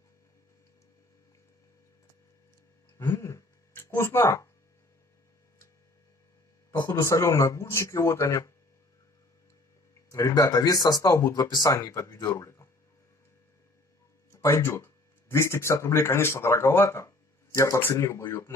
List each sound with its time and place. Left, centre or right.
3.0 s speech: left
6.8 s speech: left
10.1 s speech: left
12.4 s speech: left
14.3 s speech: left